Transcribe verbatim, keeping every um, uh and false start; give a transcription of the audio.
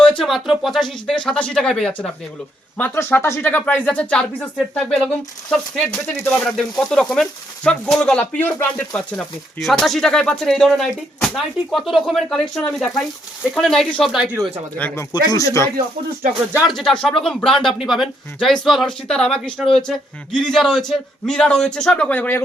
রয়েছে মাত্র পঁচাশি থেকে সাতাশি টাকায় পেয়ে যাচ্ছেন আপনি এগুলো। মাত্র সাতাশি টাকা প্রাইস যাচ্ছে, চার পিসের সেট থাকবে, এরকম সব সেট বেছে নিতে পারবেন আপনি। দেখুন কত রকমের সব গোল গলা পিওর ব্র্যান্ডেড পাচ্ছেন আপনি, সাতাশি টাকায় পাচ্ছেন এই ধরনের নাইটি। নাইটি কত রকমের কালেকশন আমি দেখাই, এখানে নাইটি সব নাইটি রয়েছে আমাদের এখানে। একদম প্রচুর stock। Nightie, প্রচুর স্টক রয়েছে, যার যেটা সব রকম ব্র্যান্ড আপনি পাবেন। জয়সওয়াল, হর্ষিতা, রামাকৃষ্ণ রয়েছে, গিরিজা রয়েছে, মীরা রয়েছে, সব রকম।